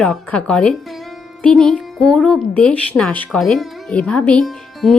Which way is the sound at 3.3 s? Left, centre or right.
Centre.